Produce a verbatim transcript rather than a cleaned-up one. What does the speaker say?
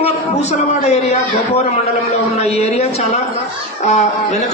Pusalavada area Gopavaram మండలంలో ఉన్న ఈ ఏరియా చాలా వెనక.